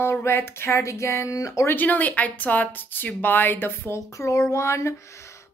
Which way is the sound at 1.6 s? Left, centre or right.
Left.